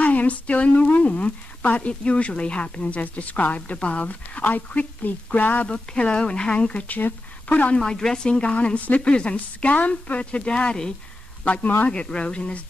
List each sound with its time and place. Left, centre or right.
0.0 s a woman's voice: left
3.0 s a woman's voice: left
5.7 s speech: left
7.0 s a sound: left
7.5 s a woman's voice: left
7.9 s speech: centre
8.3 s a woman's voice: left